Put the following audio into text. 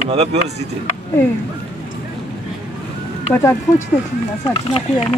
Makapiwa receipt? But unfortunately nhasi hatina kuuya.